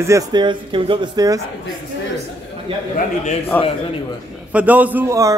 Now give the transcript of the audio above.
Is there stairs? Can we go up the stairs? I need the exercise anyway. For those who are